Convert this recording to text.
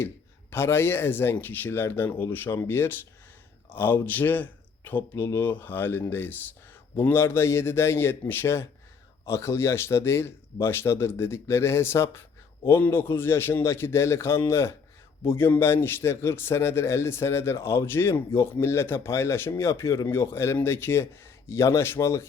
Parayı ezen kişilerden oluşan bir avcı topluluğu halindeyiz. Bunlar da 7'den 70'e akıl yaşta değil baştadır dedikleri hesap. 19 yaşındaki delikanlı bugün ben işte 40 senedir 50 senedir avcıyım, yok millete paylaşım yapıyorum, yok elimdeki yanaşmalık.